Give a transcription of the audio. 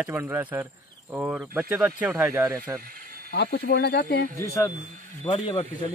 बन रहा है सर, और बच्चे तो अच्छे उठाए जा रहे हैं सर। आप कुछ बोलना चाहते हैं? जी सर, बढ़िया भर्ती चली।